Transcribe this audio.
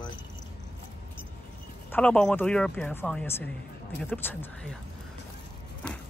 他那个毛毛都有点变黄颜色的，那个都不存在呀。